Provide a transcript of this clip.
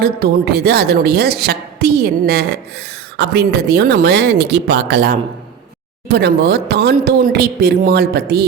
தோன்றியது, அதனுடைய சக்தி என்ன அப்படின்றதையும் நம்ம இன்னைக்கு பார்க்கலாம். இப்போ நம்ம தான் தோன்றி பெருமாள் பற்றி